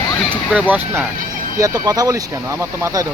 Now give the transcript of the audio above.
তুই চুপ করে বস না, তুই এত কথা বলিস কেন? আমার তো মাথায়।